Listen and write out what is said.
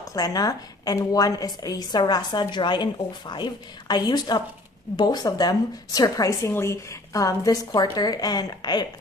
Clena, and one is a Sarasa Dry in 05. I used up both of them, surprisingly, this quarter, and I